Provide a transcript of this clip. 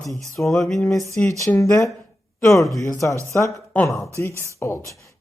X olabilmesi için de 4'ü yazarsak 16x oldu.